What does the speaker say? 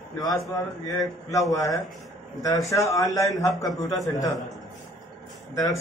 निवास पर ये खुला हुआ है Darakhshan online hub computer centre.